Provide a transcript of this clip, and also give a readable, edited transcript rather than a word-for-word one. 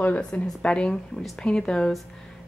That's in his bedding. We just painted those.